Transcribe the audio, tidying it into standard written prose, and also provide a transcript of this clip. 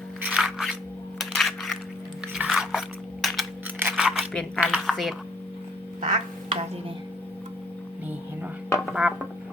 เป็นอันเสร็จ ตักจ้าทีนี้ นี่เห็นบ่บับ